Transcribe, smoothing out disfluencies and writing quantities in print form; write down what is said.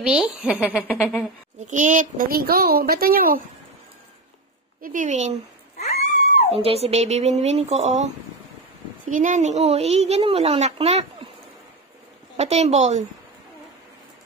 Baby? Dikit, dali, go. Bato niya, oh. Baby Win. Enjoy si Baby Win Win ko, oh. Sige na, ning, oh. Eh, ganun mo lang, nak-nak. Bato yung ball.